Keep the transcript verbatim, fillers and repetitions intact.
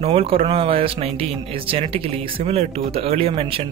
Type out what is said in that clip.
Novel coronavirus nineteen is genetically similar to the earlier mentioned.